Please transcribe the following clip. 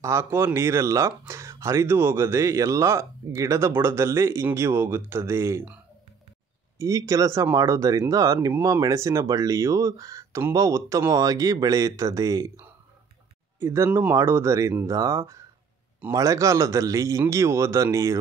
ಹಾಕುವ ನೀರೆಲ್ಲ ಹರಿದು ಹೋಗದೆ ಎಲ್ಲ ಗಿಡದ ಬುಡದಲ್ಲೇ ಇಂಗಿ ಹೋಗುತ್ತದೆ. ಈ ಕೆಲಸ ಮಾಡುವುದರಿಂದ ನಿಮ್ಮ ಮೆಣಸಿನ ಬಳ್ಳಿಯು ತುಂಬ ಉತ್ತಮವಾಗಿ ಬೆಳೆಯುತ್ತದೆ. ಇದನ್ನು ಮಾಡುವುದರಿಂದ ಮಳೆಗಾಲದಲ್ಲಿ ಇಂಗಿ ಹೋದ ನೀರು.